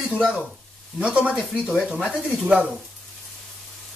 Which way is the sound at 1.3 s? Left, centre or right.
Centre.